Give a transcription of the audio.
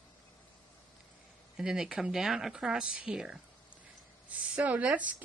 And then they come down across here. So let's